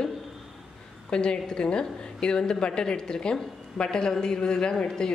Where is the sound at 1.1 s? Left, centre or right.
Left.